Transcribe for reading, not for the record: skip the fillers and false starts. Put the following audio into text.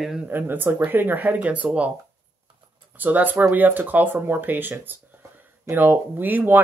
And it's like we're hitting our head against the wall. So that's where we have to call for more patience. You know, we want